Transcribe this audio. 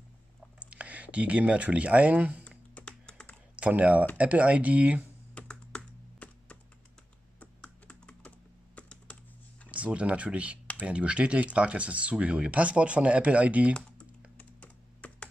Die geben wir natürlich ein von der Apple ID. So, dann natürlich, wenn er die bestätigt, fragt jetzt das zugehörige Passwort von der Apple ID.